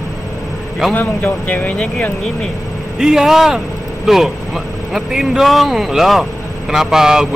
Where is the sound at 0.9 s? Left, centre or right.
Left.